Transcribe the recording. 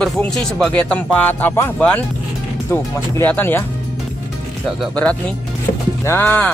Berfungsi sebagai tempat apa? Ban. Tuh, masih kelihatan ya. Agak berat nih. Nah,